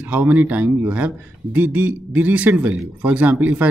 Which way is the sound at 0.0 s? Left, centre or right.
Right.